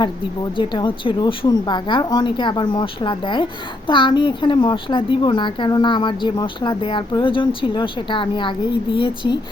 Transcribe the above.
দিব, যেটা হচ্ছে রসুন বাগার। অনেকে আবার মশলা দেয়, তো আমি এখানে মশলা দিব না, কেননা আমার যে মশলা দেওয়ার প্রয়োজন ছিল সেটা আমি আগেই দিয়েছি।